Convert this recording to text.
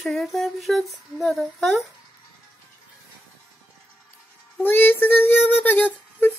Hein?